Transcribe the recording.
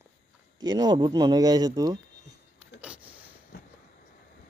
কিনো অদ্ভুত মানুহ গাইছে তো।